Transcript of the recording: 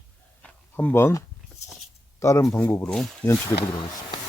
한번 다른 방법으로 연출해 보도록 하겠습니다.